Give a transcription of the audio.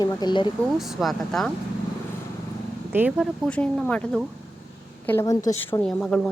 ನಿಮಗೆಲ್ಲರಿಗೂ ಸ್ವಾಗತ. ದೇವರ ಪೂಜೆಯನ್ನು ಮಾಡಲು ಕೆಲವೊಂದಷ್ಟು ನಿಯಮಗಳು.